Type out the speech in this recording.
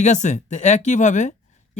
ঠিক আছে? তো একইভাবে।